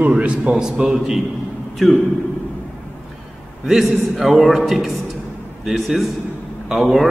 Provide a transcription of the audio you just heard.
Responsibility too. This is our text. This is our